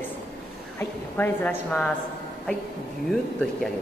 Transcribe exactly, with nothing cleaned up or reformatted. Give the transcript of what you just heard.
はい、横へずらします。はい、ぎゅーっと引き上げ。